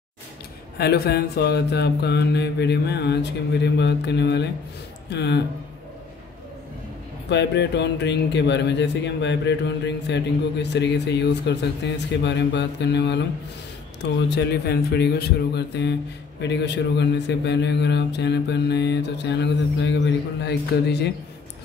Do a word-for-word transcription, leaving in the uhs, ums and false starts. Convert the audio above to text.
Hello friends, स्वागत है आपका नए वीडियो में। आज के वीडियो में बात करने वाले हैं vibrate on ring के बारे में। जैसे कि हम vibrate on ring setting को किस तरीके से यूज़ कर सकते हैं, इसके बारे में बात करने वाला हूँ। तो चलिए फ्रेंड्स, वीडियो को शुरू करते हैं। वीडियो को शुरू करने से पहले अगर आप चैनल पर नए हैं तो चैनल को सब्सक्राइब कर वीडियो को लाइक कर दीजिए।